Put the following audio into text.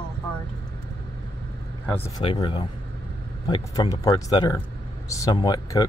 Hard. How's the flavor though? Like from the parts that are somewhat cooked?